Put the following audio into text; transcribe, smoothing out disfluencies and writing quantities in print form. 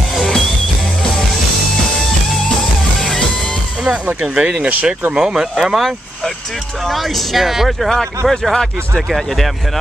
I'm not like invading a sacred moment, am I? I'm too tired. Yeah, where's your hockey stick at, you damn Canuck?